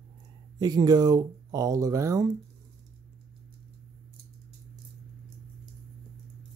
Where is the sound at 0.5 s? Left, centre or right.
Centre.